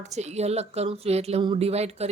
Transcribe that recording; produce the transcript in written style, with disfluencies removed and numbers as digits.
છે એ અલગ કરું છું, એટલે હું ડિવાઈડ કરી.